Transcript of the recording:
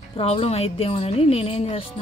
Problem అయిద్దేమోనని నేనేం చేస్తున్నాను.